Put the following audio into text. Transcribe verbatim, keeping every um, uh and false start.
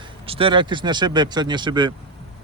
Cztery elektryczne szyby, przednie szyby.